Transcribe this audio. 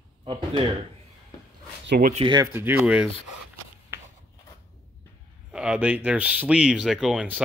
Up there. So what you have to do is there's sleeves that go inside.